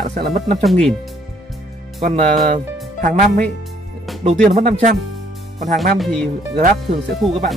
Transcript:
Sẽ là mất 500.000. Còn hàng năm ấy, đầu tiên là mất 500, còn hàng năm thì Grab thường sẽ thu các bạn.